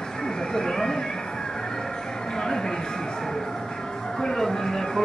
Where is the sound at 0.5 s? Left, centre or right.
Left.